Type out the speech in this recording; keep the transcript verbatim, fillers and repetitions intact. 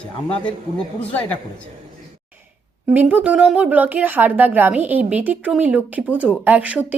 আমাদের পূর্বপুরুষরা এটা করেছে। বিনপুর দু নম্বর ব্লকের হারদা গ্রামে এই ব্যতিক্রমী লক্ষ্মী পুজো একশো।